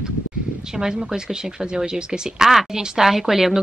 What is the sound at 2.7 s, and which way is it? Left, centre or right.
Speech, centre.